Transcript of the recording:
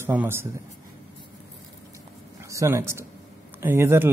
Form వస్తుంది. So next either.